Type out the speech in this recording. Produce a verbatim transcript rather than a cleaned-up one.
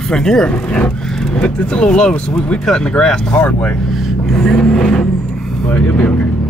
In here. Yeah. It's a little low, so we, we cutting the grass the hard way. But it'll be okay.